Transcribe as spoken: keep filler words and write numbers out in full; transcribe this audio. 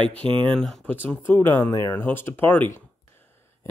I can put some food on there and host a party.